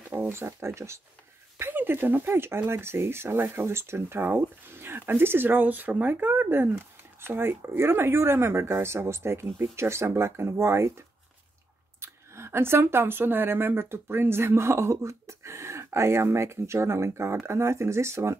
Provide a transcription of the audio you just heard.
All that I just painted on a page. I like this. I like how this turned out. And this is rose from my garden. So you remember, guys, I was taking pictures in black and white. And sometimes when I remember to print them out, I am making journaling card. And I think this one